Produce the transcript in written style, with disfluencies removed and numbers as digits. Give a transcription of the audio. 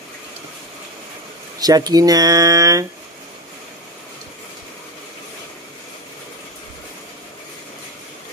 Sakina.